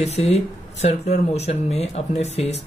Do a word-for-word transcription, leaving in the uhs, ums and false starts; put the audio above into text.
से circular motion में अपने फेस।